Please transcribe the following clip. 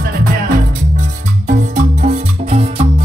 Celestial.